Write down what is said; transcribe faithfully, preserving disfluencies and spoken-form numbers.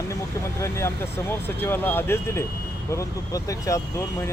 माननीय मुख्यमंत्र्यांनी आमच्या समोर सचिवाला आदेश दिले, परंतु प्रत्यक्षात दोन महिने.